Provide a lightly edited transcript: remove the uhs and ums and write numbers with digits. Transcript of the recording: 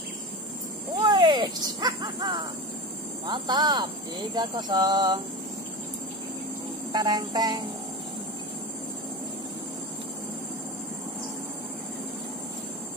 Wih, mantap, 3-0. Teng teng.